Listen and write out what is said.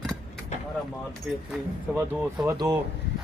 सारा माल बेहतरीन, 2.25 2.25।